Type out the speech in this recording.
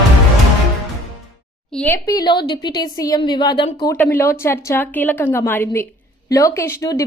ఏపీలో deputy CM వివాదం కూటమిలో చర్చ కీలకంగా మారింది. లోకేష్ ను